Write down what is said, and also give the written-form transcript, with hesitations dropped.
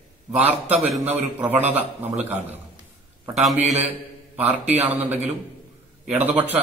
വാർത്ത വരുന്ന ഒരു പ്രവണത നമ്മൾ കാണുകയാണ്. പട്ടാമ്പിയിലെ പാർട്ടിയാണെന്നുണ്ടെങ്കിലും ഇടതുപക്ഷ